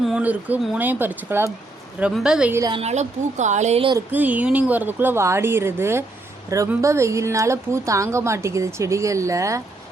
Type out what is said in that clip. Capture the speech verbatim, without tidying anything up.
மூணு இருக்குது, மூணையும் பறிச்சுக்கலாம். ரொம்ப வெயிலானால பூ காலையில் இருக்குது, ஈவினிங் வர்றதுக்குள்ளே வாடிடுது. ரொம்ப வெயில்னால பூ தாங்க மாட்டேங்குது செடிகளில்.